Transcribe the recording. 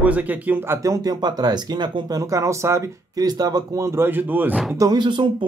Coisa que aqui até um tempo atrás, quem me acompanha no canal sabe que ele estava com o Android 12. Então isso são